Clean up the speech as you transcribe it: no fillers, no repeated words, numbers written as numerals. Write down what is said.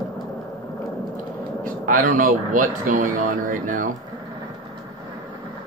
I don't know what's going on right now.